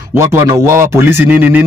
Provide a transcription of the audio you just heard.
Watu wanauawa, polisi nini nini.